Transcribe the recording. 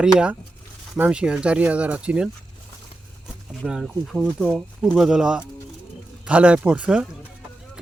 জারিয়া, ময়মনসিংহ জারিয়া যারা চিনেন, আপনার খুব সম্ভবত পূর্বধলা থানায় পড়ছে।